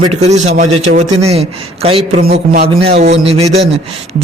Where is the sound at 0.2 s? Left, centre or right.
Right.